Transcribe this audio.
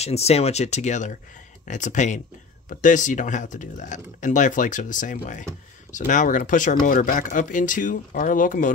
And sandwich it together. And it's a pain. But this, you don't have to do that. And Lifelikes are the same way. So now we're going to push our motor back up into our locomotive.